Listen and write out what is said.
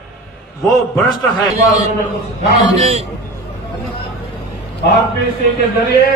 वो भ्रष्ट है। आरपीसी के जरिए।